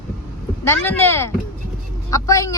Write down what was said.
தன்வந்து அப்பா இங்க.